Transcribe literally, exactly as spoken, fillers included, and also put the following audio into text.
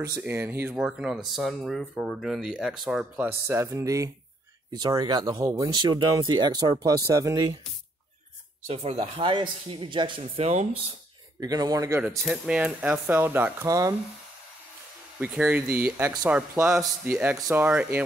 And he's working on the sunroof where we're doing the X R Plus seventy. He's already got the whole windshield done with the X R Plus seventy. So for the highest heat rejection films, you're gonna wanna go to tint man F L dot com. We carry the X R Plus, the X R, and